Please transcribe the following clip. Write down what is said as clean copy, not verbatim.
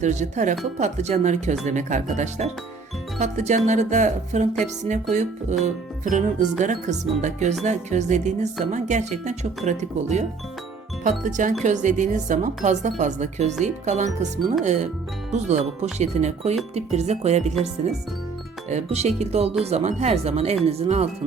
Tarafı patlıcanları közlemek arkadaşlar. Patlıcanları da fırın tepsisine koyup fırının ızgara kısmında közlediğiniz zaman gerçekten çok pratik oluyor. Patlıcan közlediğiniz zaman fazla fazla közleyip kalan kısmını buzdolabı poşetine koyup dipfrize koyabilirsiniz. Bu şekilde olduğu zaman her zaman elinizin altında.